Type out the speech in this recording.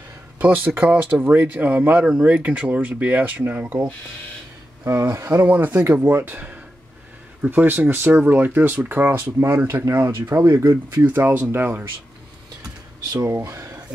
Plus the cost of modern RAID controllers would be astronomical. I don't want to think of what replacing a server like this would cost with modern technology. Probably a good few $1,000s. So